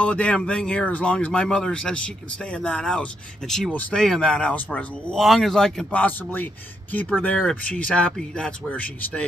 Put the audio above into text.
A damn thing here as long as my mother says she can stay in that house, and she will stay in that house for as long as I can possibly keep her there. If she's happy, that's where she stays.